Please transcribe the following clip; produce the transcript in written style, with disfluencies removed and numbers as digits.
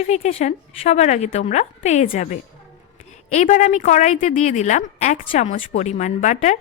Notification সবার আগে তোমরা পেয়ে যাবে। এইবার আমি কড়াইতে দিয়ে দিলাম 1 চামচ পরিমাণ বাটার।